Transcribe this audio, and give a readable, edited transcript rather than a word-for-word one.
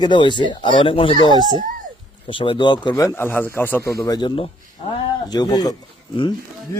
দেওয়া হয়েছে আর অনেক মানুষ দেওয়া হয়েছে। তো সবাই দোয়া করবেন আলহাজ কাউসার তরফদার ভাইয়ের জন্য যে উপকার।